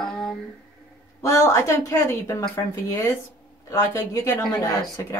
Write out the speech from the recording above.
Well, I don't care that you've been my friend for years. Like, you're getting on my nerves, so get